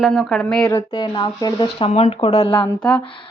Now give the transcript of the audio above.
ಕಡಿಮೆ ಇರುತ್ತೆ, ನಾವು ಕೇಳಿದಷ್ಟು ಅಮೌಂಟ್ ಕೊಡೋಲ್ಲ ಅಂತ.